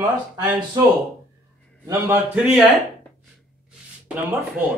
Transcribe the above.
And so number 3 and number 4.